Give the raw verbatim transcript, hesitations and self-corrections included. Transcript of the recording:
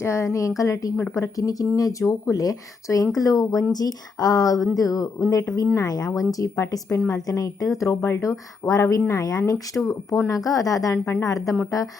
ಎಂಕಲ್ನ team ಪೂರ ಕಿನ್ನಿ ಕಿನ್ಯ ಜೋಕುಲೆ. So ಎಂಕುಲು ಒಂಜಿ ಉಂದು ಉಂದೆಟ್ ವಿನ್ ಆಯ, ಒಂಜಿ ಪಾರ್ಟಿಸಿಪೇಟ್ ಮಲ್ತಿನೈಟ್ ಥ್ರೋಬಾಲ್ಡ್ ಒರ ವಿನ್ ಆಯ. ನೆಕ್ಸ್ಟ್ ಪೋನಗ ದಾದ ಪಂಡ ಅರ್ಧ ಮುಟ.